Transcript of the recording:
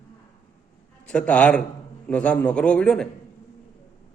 છતાં હારનો સામનો કરવો પડ્યો ને.